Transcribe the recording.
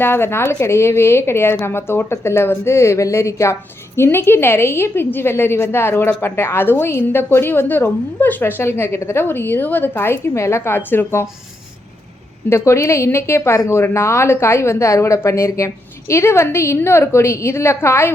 இல்லாத நாள் கிடையவே கிடையாது நம்ம தோட்டத்தில் வந்து வெள்ளரிக்காய். இன்றைக்கி நிறைய பிஞ்சு வெள்ளரி வந்து அறுவடை பண்ணுறேன். அதுவும் இந்த கொடி வந்து ரொம்ப ஸ்பெஷலுங்க. கிட்டத்தட்ட ஒரு 20 காய்க்கு மேலே காய்ச்சிருக்கோம். இந்த கொடியில் இன்றைக்கே பாருங்கள் ஒரு 4 காய் வந்து அறுவடை பண்ணியிருக்கேன். இது வந்து இன்னொரு கொடி. இதில் காய்.